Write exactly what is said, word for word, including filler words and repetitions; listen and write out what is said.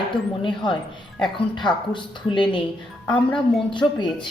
তো মনে হয় এখন ঠাকুর স্থূলে নেই, আমরা মন্ত্র পেয়েছি।